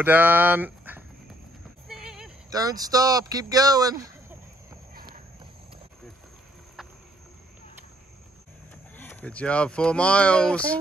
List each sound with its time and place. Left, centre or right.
0.0 s speech: centre
4.9 s walk: right
8.9 s speech: centre